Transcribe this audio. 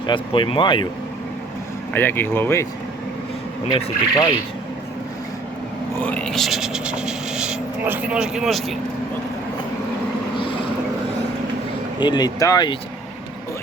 Зараз поймаю. А як їх ловить? Вони всі тікають. Ой. Ножки, ножки, ножки. І літають.